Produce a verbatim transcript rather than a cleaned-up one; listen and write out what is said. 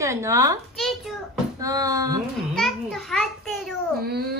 てんの？チーズ。うん。だって入ってる。うん。